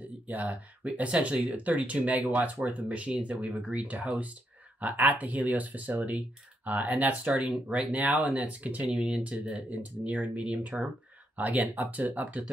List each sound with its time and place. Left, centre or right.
0.3 s speech: right